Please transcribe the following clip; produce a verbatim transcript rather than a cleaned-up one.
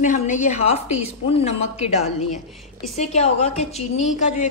में हमने ये हाफ टी स्पून नमक की डालनी है। इससे क्या होगा कि चीनी का जो।